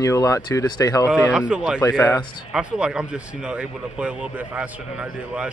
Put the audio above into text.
You a lot too to stay healthy and to play fast? I feel like I'm just, able to play a little bit faster than I did last